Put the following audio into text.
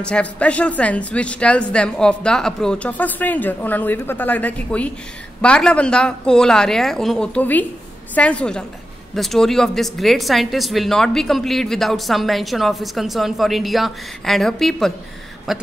Have special sense which tells them of the approach of a stranger. اوہناں نوں ایہہ وی پتہ لگدا کہ کوئی باہرلا بندہ کول آ رہیا ہے، اوہنوں اوتھوں وی سینس ہو جاندا ہے۔ The story of this great scientist will not be complete without some mention of his concern for India and her people.